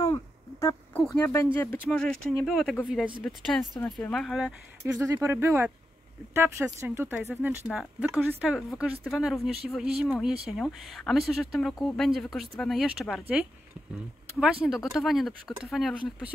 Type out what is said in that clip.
Ta kuchnia będzie, być może jeszcze nie było tego widać zbyt często na filmach, ale już do tej pory była ta przestrzeń tutaj zewnętrzna wykorzystywana również i zimą, i jesienią, a myślę, że w tym roku będzie wykorzystywana jeszcze bardziej. Właśnie do gotowania, do przygotowania różnych posiłków.